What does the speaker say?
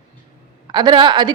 ಅದರ.